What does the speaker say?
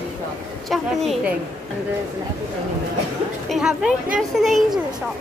Japanese. Everything. And there's and everything in there. We have it? No, it's an Asian shop.